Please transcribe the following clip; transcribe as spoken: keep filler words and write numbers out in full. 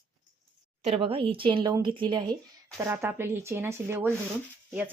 तर बघा, ही चेन लावून घेतलेली आहे. तर आता आपल्याला ही चेन अशी लेवल धरून याचा.